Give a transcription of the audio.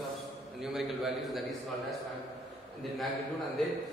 Of numerical values, that is called as and then magnitude, and then.